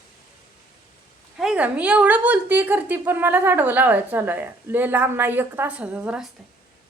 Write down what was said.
हाय का? मी एवढं बोलते करते, पण मला आडवं लावायचं चालू आहे. लय लांब नाही, एक तासाचाच रस्ता आहे.